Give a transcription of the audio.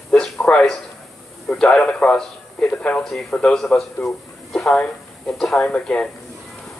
This Christ who died on the cross paid the penalty for those of us who, time and time again,